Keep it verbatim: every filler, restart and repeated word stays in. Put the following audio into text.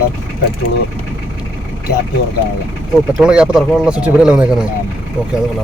Petrol cap തുറക്കാനുള്ള. ഓ, പെട്രോളിന്റെ cap തുറക്കാനുള്ള സ്വിച്ച് ഇവിടെ അല്ലേ വന്നേക്കുന്നത്? ആ. ഓക്കെ, അത് കൊള്ളാം.